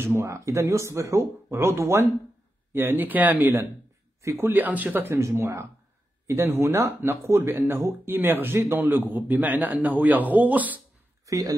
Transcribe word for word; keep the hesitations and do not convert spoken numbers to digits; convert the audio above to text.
المجموعة. إذا يصبح عضوا يعني كاملا في كل أنشطة المجموعة. إذا هنا نقول بأنه immergé dans le groupe، بمعنى أنه يغوص في.